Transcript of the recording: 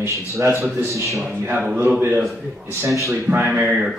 So that's what this is showing. You have a little bit of essentially primary or